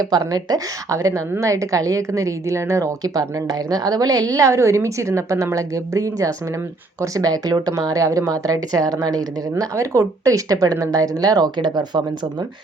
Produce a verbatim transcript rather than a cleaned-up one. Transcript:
പറഞ്ഞിട്ട് അവരെ നന്നായിട്ട് കളിയാക്കുന്ന രീതിയിലാണ് റോക്കി പറഞ്ഞിട്ടുണ്ടായിരുന്നത്. അതുപോലെ എല്ലാവരും ഒരുമിച്ചിരുന്നപ്പം നമ്മളെ ഗബ്രിയും ജാസ്മിനും കുറച്ച് ബാക്കിലോട്ട് മാറി അവർ മാത്രമായിട്ട് ചേർന്നാണ് ഇരുന്നിരുന്നത്. അവർക്ക് ഒട്ടും ഇഷ്ടപ്പെടുന്നുണ്ടായിരുന്നില്ല റോക്കിയുടെ പെർഫോമൻസ് ഒന്നും.